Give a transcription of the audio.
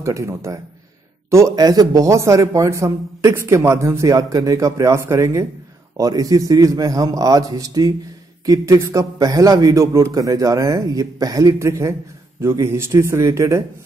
कठिन होता है। तो ऐसे बहुत सारे पॉइंट्स हम ट्रिक्स के माध्यम से याद करने का प्रयास करेंगे और इसी सीरीज में हम आज हिस्ट्री की ट्रिक्स का पहला वीडियो अपलोड करने जा रहे हैं। ये पहली ट्रिक है जो कि हिस्ट्री से रिलेटेड है।